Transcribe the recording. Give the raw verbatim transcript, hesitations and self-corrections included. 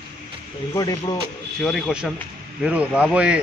ఇంకోటి ఇప్పుడు చివరి క్వశ్చన్, మీరు రాబోయే.